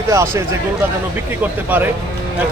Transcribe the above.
আসে যে গরুটা যেন বিক্রি করতে পারে।